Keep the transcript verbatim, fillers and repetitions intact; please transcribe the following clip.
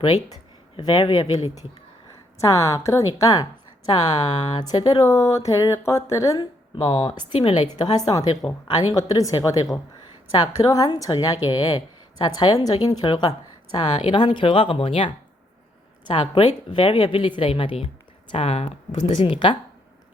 Great variability. 자, 그러니까 자, 제대로 될 것들은 뭐 stimulated 활성화되고 아닌 것들은 제거되고. 자, 그러한 전략의 자, 자연적인 결과. 자, 이러한 결과가 뭐냐? 자, great variability다 이 말이에요. 자, 무슨 뜻입니까?